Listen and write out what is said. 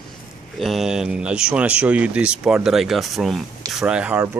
And I just want to show you this part that I got from FreightHarbor.